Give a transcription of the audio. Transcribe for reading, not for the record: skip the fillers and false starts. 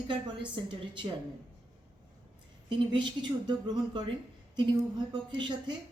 অধিকার বলের সেন্টারের চেয়ারম্যান। তিনি বেশ কিছু উদ্যোগ গ্রহণ করেন। তিনি উভয় পক্ষের সাথে।